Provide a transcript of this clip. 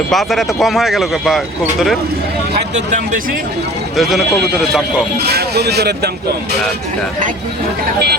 বাজার এত কম হয়ে গেল বা কবুতরের? খাদ্যের দাম বেশি, এর জন্য কবুতরের দাম কম। আর কবুতরের দাম কম। আচ্ছা।